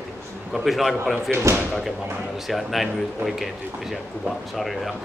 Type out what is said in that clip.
Kun mä pyysin aika paljon firmoja kaiken maailman tällaisia näin myyt oikein tyyppisiä kuvasarjoja.